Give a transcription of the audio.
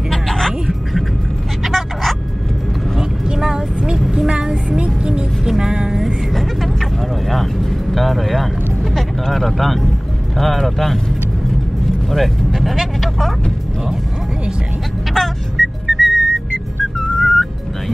何？ミッキーマウス、ミッキーマウス、ミッキーミッキーマウス。タロヤン、タロヤン、タロタン、タロタン。これ。何したい？